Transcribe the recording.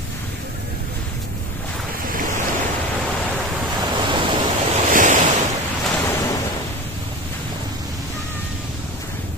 (no speech)